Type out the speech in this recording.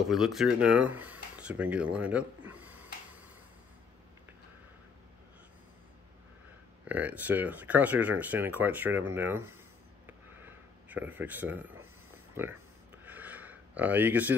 If we look through it now, see if I can get it lined up. All right, so the crosshairs aren't standing quite straight up and down. Try to fix that. There. You can see